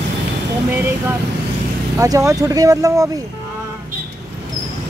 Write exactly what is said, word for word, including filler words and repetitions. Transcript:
वो मेरे घर। अच्छा, वहाँ छूट गई मतलब वो अभी। हाँ।